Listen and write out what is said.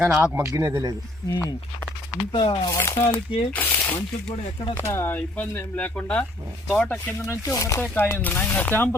కానీ ఆకు మగ్గినది లేదు. ఇంత వర్షాలకి మంచుకు కూడా ఎక్కడ ఇబ్బంది ఏం లేకుండా తోట కింద నుంచి ఒకటే కాయ ఉంది. నా ఇంకా శాంపుల్.